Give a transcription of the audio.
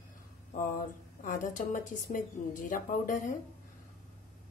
और आधा चम्मच इसमें जीरा पाउडर है।